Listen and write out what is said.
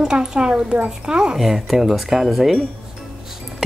Encaixar o duas caras? É, tem o duas caras aí?